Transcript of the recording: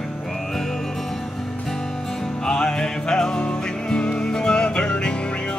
Wild. I fell into a burning ring.